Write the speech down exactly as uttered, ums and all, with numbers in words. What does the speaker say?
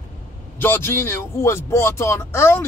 Jorginho, who was brought on early.